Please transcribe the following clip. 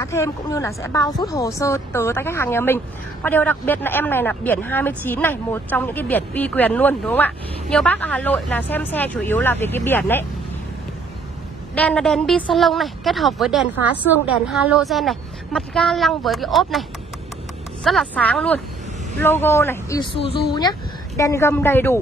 Thêm cũng như là sẽ bao rút hồ sơ tới tay khách hàng nhà mình. Và điều đặc biệt là em này là biển 29 này, một trong những cái biển uy quyền luôn đúng không ạ? Nhiều bác ở Hà Nội là xem xe chủ yếu là vì cái biển đấy. Đèn là đèn bi salon này, kết hợp với đèn phá sương, đèn halogen này, mặt ga lăng với cái ốp này rất là sáng luôn. Logo này Isuzu nhá, đèn gầm đầy đủ.